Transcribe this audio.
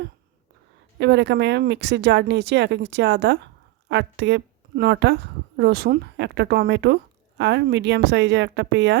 এবার এখানে মিক্সির জার নিয়েছি, 1 ইঞ্চি আদা, 8 থেকে 9টা রসুন, একটা টমেটো আর মিডিয়াম সাইজের একটা পেঁয়াজ।